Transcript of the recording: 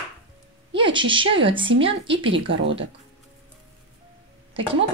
и очищаю от семян и перегородок. Таким образом,